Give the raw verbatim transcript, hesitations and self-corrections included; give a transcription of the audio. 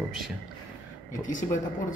Вообще. Нет, если бы я топор.